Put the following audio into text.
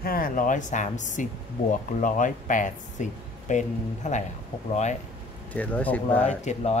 530 บวก 180 เป็นเท่าไหร่อ่ะ600 710 บาท 600 700